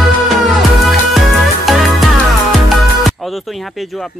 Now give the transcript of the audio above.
और दोस्तों यहाँ पे जो आप